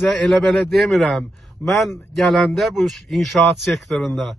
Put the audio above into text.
Elə belə demirəm. Mən gələndə bu inşaat sektorunda.